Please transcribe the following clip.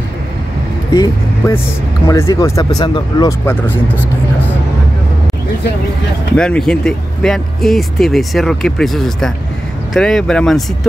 Y pues, como les digo, está pesando los 400 kilos. Vean, mi gente, vean este becerro, qué precioso está. Trae brahmancito.